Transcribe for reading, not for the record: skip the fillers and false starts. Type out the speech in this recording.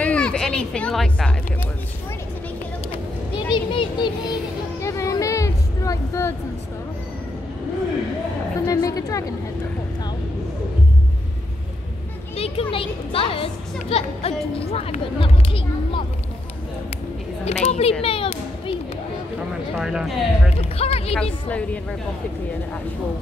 Move anything like that if it was. Yeah, they made it look. Yeah, they made like birds and stuff. But they make a dragon head that popped out. They can make birds, but a dragon that will take months. It is It probably amazing. may have been. Come on, Tyler. You ready? How Currently, slowly and robotically an actual.